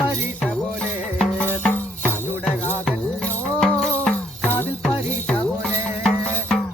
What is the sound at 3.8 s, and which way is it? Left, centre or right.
Music, centre.